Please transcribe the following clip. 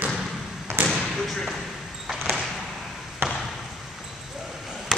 Good trigger.